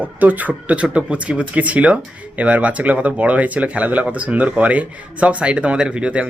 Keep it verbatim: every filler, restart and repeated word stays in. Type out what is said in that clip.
কত ছোট্ট ছোট্ট পুচকি পুচকি ছিল, এবার বাচ্চাগুলো কত বড় হয়েছিল, খেলাধুলা কত সুন্দর করে, সব সাইডে তোমাদের ভিডিওতে আমি।